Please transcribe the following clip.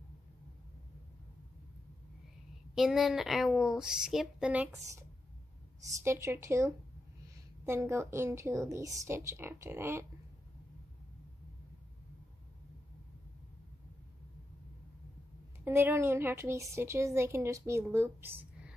And then I will skip the next stitch or two, then go into the stitch after that. And they don't even have to be stitches, they can just be loops.